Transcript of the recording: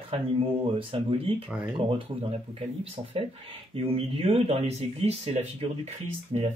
Animaux symboliques qu'on retrouve dans l'Apocalypse en fait. Et au milieu, dans les églises, c'est la figure du Christ, mais la